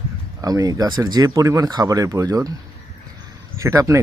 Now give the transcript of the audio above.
আমি গাছের যে পরিমাণ খাবারের প্রয়োজন সেটা আপনি